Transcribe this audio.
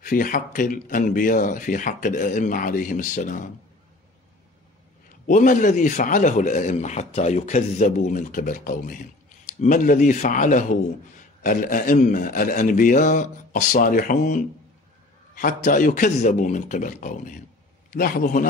في حق الأنبياء، في حق الأئمة عليهم السلام؟ وما الذي فعله الأئمة حتى يكذبوا من قبل قومهم؟ ما الذي فعله الأئمة الأنبياء الصالحون حتى يكذبوا من قبل قومهم؟ لاحظوا هناك.